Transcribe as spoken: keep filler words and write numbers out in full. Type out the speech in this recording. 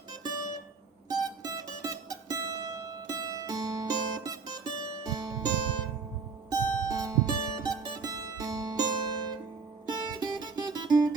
(no speech)